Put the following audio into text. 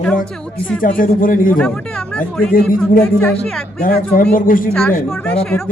আমরা কৃষি চাষের উপরে নির্ভর। আজকে যে বীজগুলো দিলেন, যারা স্বয়ম্ভর গোষ্ঠী দিলেন, তারা।